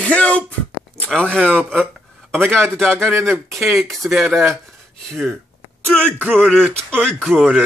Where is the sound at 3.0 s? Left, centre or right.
Right.